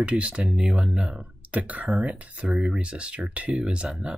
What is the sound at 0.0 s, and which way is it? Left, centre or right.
Speech, right.